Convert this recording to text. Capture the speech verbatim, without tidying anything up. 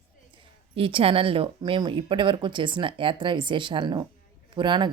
ఈ ఛానల్లో మేము ఇప్పటి వరకు చేసిన యాత్రా విశేషాలను, పురాణ.